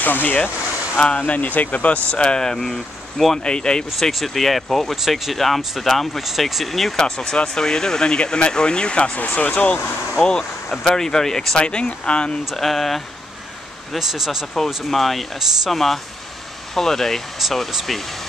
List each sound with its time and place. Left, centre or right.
0.0 s speech: left
0.9 s speech: left
1.2 s speech: left
2.4 s speech: centre
3.4 s speech: centre
4.0 s speech: centre
7.0 s speech: centre
9.2 s speech: left
10.8 s speech: centre
11.5 s speech: left
12.5 s speech: centre
13.9 s speech: centre
14.9 s speech: centre
17.4 s speech: centre